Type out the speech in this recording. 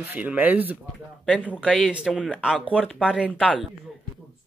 Filmez pentru că este un acord parental.